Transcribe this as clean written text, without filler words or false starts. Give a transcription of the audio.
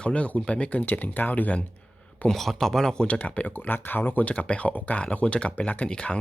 เขาเลิกกับคุณไปไม่เกิน 7-9 เดือน ผมขอตอบว่าเราควรจะกลับไปรักเขาเราควรจะกลับไปขอโอกาสเราควรจะกลับไปรักกันอีกครั้ง